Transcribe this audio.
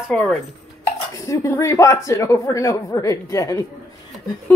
Forward. Rewatch it over and over again.